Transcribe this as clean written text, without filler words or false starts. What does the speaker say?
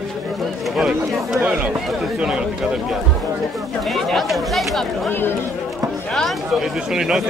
Voi no, attenzione che non ti cade il piatto. Questi sono i nostri.